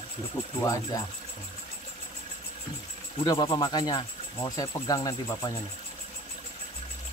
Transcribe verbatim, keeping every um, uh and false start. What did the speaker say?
Cukup dua aja. Udah Bapak makanya mau saya pegang nanti bapaknya nih.